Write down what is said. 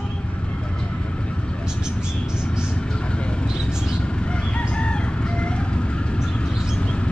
(no speech)